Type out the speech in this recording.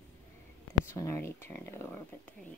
This one already turned over, but there you